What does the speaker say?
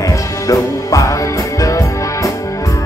Asking nobody for nothing.